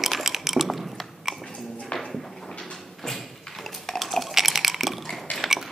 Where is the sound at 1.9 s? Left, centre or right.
Left.